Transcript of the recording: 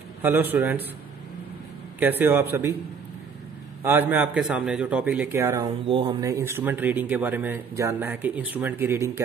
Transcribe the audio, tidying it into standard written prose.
Hello students, कैसे हो आप सभी। आज मैं आपके सामने जो टॉपिक लेके आ रहा हूँ वो हमने इंस्ट्रूमेंट रीडिंग के बारे में जानना है कि इंस्ट्रूमेंट की रीडिंग।